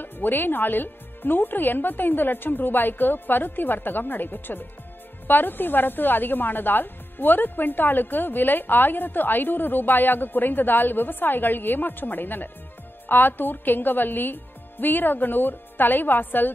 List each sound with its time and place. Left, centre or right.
0.0 s a woman's voice: left